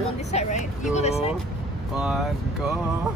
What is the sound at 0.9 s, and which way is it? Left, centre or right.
Music, centre.